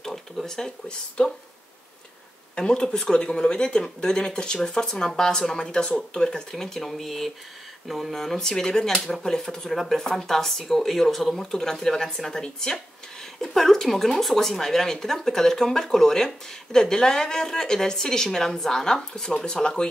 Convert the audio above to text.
Tolto, dove sei? Questo è molto più scuro di come lo vedete, dovete metterci per forza una base, una matita sotto, perché altrimenti non si vede per niente, però poi l'effetto sulle labbra è fantastico e io l'ho usato molto durante le vacanze natalizie. E poi l'ultimo che non uso quasi mai, veramente, ed è un peccato perché è un bel colore, ed è della Ever ed è il 16 melanzana. Questo l'ho preso alla Coin.